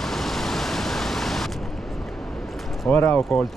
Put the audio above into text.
ورا وكولت.